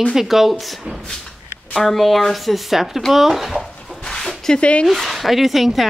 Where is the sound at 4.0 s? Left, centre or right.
Centre.